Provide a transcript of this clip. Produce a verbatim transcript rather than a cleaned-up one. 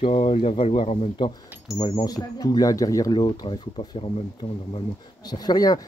L'avaloir en même temps. Normalement, c'est tout l'un derrière l'autre, hein. Il ne faut pas faire en même temps, normalement. Ça fait rien.